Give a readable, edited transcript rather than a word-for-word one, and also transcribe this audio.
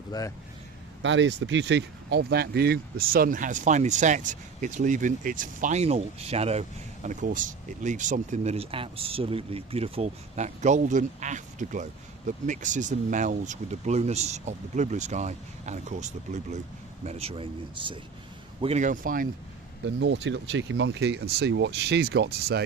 There. That is the beauty of that view. The sun has finally set. It's leaving its final shadow, and of course it leaves something that is absolutely beautiful, that golden afterglow that mixes and melds with the blueness of the blue, blue sky and of course the blue, blue Mediterranean Sea. We're going to go and find the naughty little cheeky monkey and see what she's got to say.